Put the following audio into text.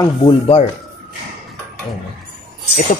Bull bar. Ayan. Ito.